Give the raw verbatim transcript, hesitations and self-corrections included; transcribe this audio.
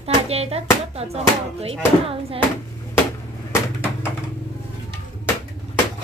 Ta chơi tất tất tao cho nó tuổi có nó sẽ.